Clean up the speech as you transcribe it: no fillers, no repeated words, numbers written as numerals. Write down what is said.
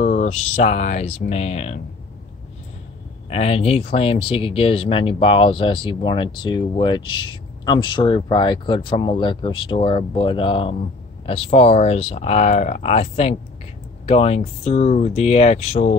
Size man. And he claims he could get as many bottles as he wanted to, which I'm sure he probably could from a liquor store. But as far as I think going through the actual